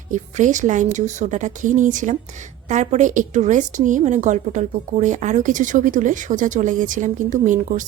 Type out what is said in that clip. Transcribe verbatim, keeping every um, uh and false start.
এই fresh lime juice সোডাটা খেয়ে নিয়েছিলাম। তারপরে একটু রেস্ট নিয়ে, মানে গল্প টল্প করে আরও কিছু ছবি তুলে সোজা চলে গেছিলাম কিন্তু মেন কোর্স।